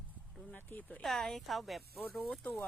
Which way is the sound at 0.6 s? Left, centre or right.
Left.